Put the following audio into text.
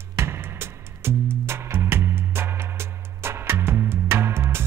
(no speech)